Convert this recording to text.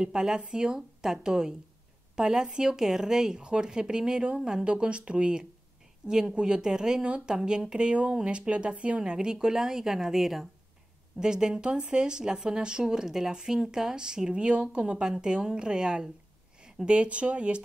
El Palacio Tatoy, palacio que el rey Jorge I mandó construir y en cuyo terreno también creó una explotación agrícola y ganadera. Desde entonces, la zona sur de la finca sirvió como panteón real. De hecho, allí